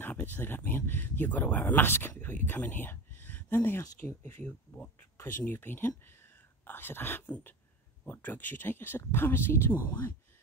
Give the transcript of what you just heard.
Habits, they let me in. You've got to wear a mask before you come in here. Then they ask you what prison you've been in. I said, I haven't. What drugs you take? I said, paracetamol. Why?